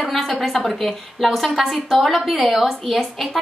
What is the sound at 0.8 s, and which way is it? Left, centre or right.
A woman's voice, centre.